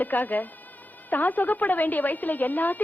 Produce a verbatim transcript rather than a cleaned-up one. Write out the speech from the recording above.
தான் சுகப்பட வேண்டிய வயசுல எல்லாத்தையும்.